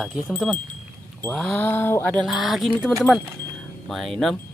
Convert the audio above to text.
Lagi ya teman-teman. Wow, ada lagi nih teman-teman. Mainan.